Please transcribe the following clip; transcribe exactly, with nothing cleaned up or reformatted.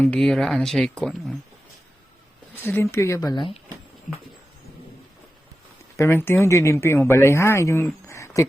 Gira ana siya ikon. Sa limpyo ya balay. Permanente yung limpyo mo balay ha, yung kay.